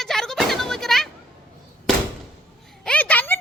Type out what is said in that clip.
జరుగు బిడ్డ, నువ్వు ఇక్కడ. ఏ ధన్వి.